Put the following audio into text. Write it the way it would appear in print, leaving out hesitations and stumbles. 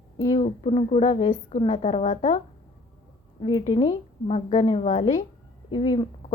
ఈ ఉప్పును కూడా వేసుకున్న తర్వాత వీటిని మగ్గనివ్వాలి. ఇవి.